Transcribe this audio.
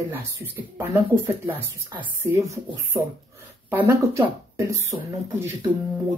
L'astuce. Et pendant que vous faites l'astuce, asseyez-vous au sol. Pendant que tu appelles son nom pour dire je te maudis.